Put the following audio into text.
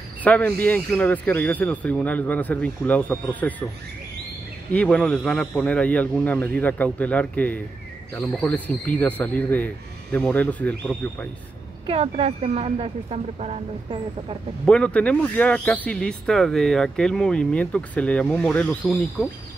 Saben bien que una vez que regresen los tribunales van a ser vinculados a proceso y bueno, les van a poner ahí alguna medida cautelar que a lo mejor les impida salir de Morelos y del propio país. ¿Qué otras demandas están preparando ustedes aparte? Bueno, tenemos ya casi lista de aquel movimiento que se le llamó Morelos Único.